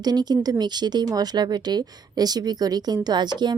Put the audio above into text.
দিনই কিন্তু মিক্সিতেই মশলা বেটে রেসিপি করি, কিন্তু আজকে আমি।